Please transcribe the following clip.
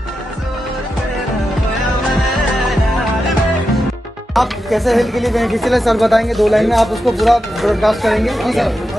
आप कैसे हेल्थ के लिए बेनिफिशियल है सर बताएंगे दो लाइन में, आप उसको पूरा ब्रॉडकास्ट करेंगे, ठीक है।